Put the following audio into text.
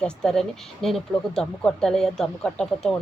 ఎక్కేస్తారని నేను ఇప్పుడు ఒక దమ్ము కొట్టాలయ్యా, దమ్ము కొట్టకపోతే.